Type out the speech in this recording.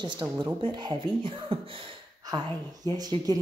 Just a little bit heavy. Hi, yes, you're getting.